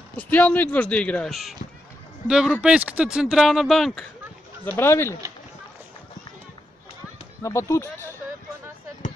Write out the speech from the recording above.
Постоянно идваш да играеш. До Европейската централна банка. Забрави ли? На батутите.